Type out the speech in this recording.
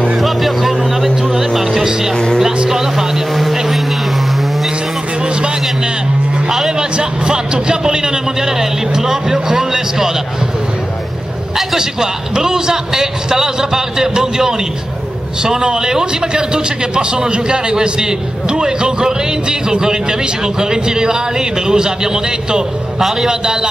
Proprio con una vettura del marchio, ossia la Skoda Fabia. E quindi diciamo che Volkswagen aveva già fatto capolino nel mondiale rally proprio con le Skoda. Eccoci qua, Brusa e dall'altra parte Bondioni. Sono le ultime cartucce che possono giocare questi due concorrenti, concorrenti amici, concorrenti rivali. Brusa, abbiamo detto, arriva dalla